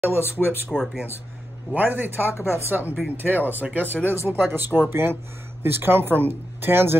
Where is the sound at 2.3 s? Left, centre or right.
Left.